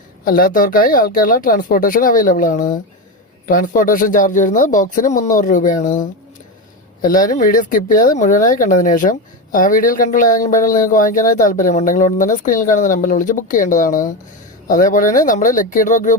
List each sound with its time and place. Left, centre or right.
0.3 s speech: left